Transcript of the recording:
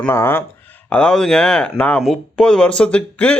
அதாவதுங்க, நான் 30 வருஷத்துக்கு